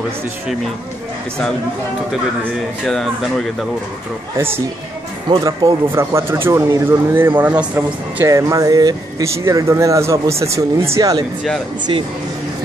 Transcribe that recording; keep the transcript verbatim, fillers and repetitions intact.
Questi scemi che stanno tutte e due, sia da noi che da loro, purtroppo. Eh sì. Mo tra poco, fra quattro giorni, ritorneremo alla nostra postazione, cioè ma, eh, Criscitiello ritornerà alla sua postazione iniziale. Iniziale. Sì.